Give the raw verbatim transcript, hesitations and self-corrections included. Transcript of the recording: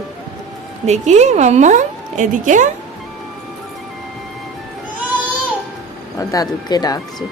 দেখি মাম্মা এদিকে, ও দাদুকে ডাকছে।